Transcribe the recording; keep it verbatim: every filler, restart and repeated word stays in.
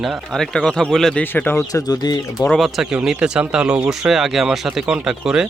না। আরেকটা কথা বলে দিই, সেটা হচ্ছে যদি বড় বাচ্চা কেউ নিতে চান তাহলে অবশ্যই আগে আমার সাথে কন্ট্যাক্ট করে।